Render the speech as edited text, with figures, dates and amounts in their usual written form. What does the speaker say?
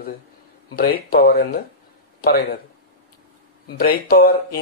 Break power എന്ന് പറയുന്നത്. Brake power.